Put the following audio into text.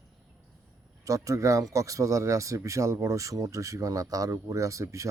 চট্টগ্রাম কক্সবাজারে আছে বিশাল বড় সমুদ্র সীমানা, তার উপরে আছে বিশাল।